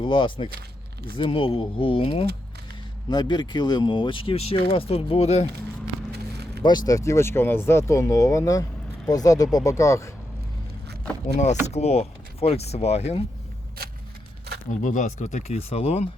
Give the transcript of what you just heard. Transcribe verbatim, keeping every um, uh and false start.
Власник зимову гуму. Набір килимочків ще у вас тут буде. Бачите, автівочка у нас затонована. Позаду по боках у нас скло Volkswagen. От, будь ласка, такий салон.